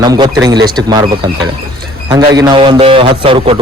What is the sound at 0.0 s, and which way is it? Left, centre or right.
Speech, centre.